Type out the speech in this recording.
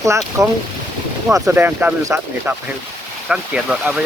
ลักๆ ของงัวแสดงการเป็นสัตว์นี่ครับ ให้สังเกตโลด อวั